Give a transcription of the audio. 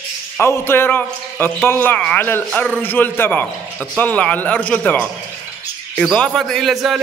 أو طيرة اطلع على الأرجل تبعه، اطلع على الأرجل تبعه. إضافة إلى ذلك.